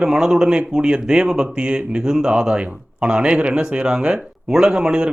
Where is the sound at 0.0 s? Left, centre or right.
Centre.